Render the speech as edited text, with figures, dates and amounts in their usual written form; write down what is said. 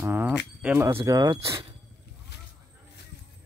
আর এলাচ গাছ।